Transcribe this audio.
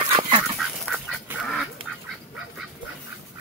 (no speech)